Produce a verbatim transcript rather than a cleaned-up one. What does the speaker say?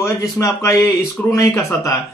है जिसमें आपका ये स्क्रू नहीं कसाता है।